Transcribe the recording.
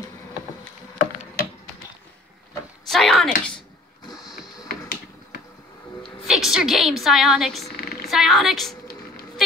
Psyonix! Fix your game, Psyonix! Psyonix!